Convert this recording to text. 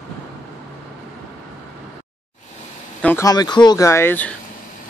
Don't call me cruel, guys.